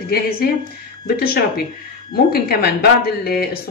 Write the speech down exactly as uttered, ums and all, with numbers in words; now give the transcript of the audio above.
تجهزيه بتشربيه. ممكن كمان بعد.